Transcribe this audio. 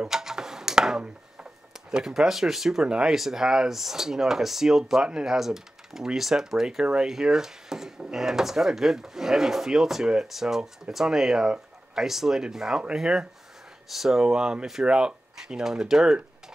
The compressor is super nice. It has, you know, like a sealed button. It has a reset breaker right here, and it's got a good heavy feel to it. So it's on a isolated mount right here. So if you're out, you know, in the dirt,